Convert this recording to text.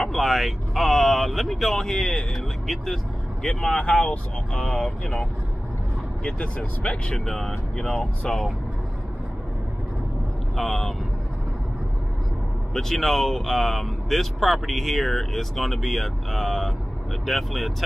I'm like, let me go ahead and get my house, you know, get this inspection done, you know. So, but you know, this property here is going to be definitely a